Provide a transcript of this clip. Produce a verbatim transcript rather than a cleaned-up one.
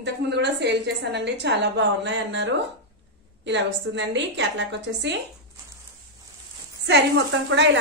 ఇంతకు ముందు కూడా సేల్ చేశానండి, చాలా బాగున్నాయి అన్నారు. ఇలా వస్తుందండి క్యాట్లాగ్ వచ్చేసి. శారీ మొత్తం కూడా ఇలా.